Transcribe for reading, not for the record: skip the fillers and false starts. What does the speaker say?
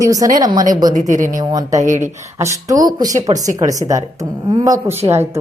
ದಿವಸನೇ ನಮ್ಮ ಮನೆಗೆ ಬಂದಿದ್ದೀರಿ ನೀವು ಅಂತ ಹೇಳಿ ಅಷ್ಟೂ ಖುಷಿ ಪಡಿಸಿ ಕಳಿಸಿದ್ದಾರೆ. ತುಂಬ ಖುಷಿ ಆಯಿತು.